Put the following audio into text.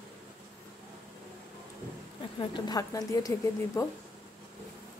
এখন একটা ঢাকনা দিয়ে ঢেকে দিব।